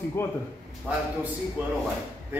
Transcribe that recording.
Se encontra? Mas tem uns 5 anos, Mário. Tem.